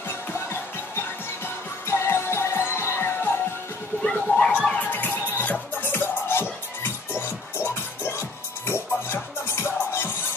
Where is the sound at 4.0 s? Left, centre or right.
Centre.